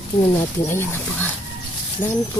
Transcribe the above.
Tingnan natin. Ayan, napaka dami po.